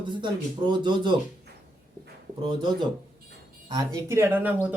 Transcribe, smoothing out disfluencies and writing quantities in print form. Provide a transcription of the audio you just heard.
তাহলে কি প্রযোজক, প্রযোজক। আর এই ক্রিয়াটার নাম হতো।